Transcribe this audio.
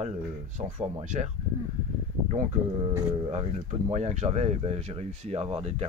100 fois moins cher. Donc avec le peu de moyens que j'avais, j'ai réussi à avoir des terrains.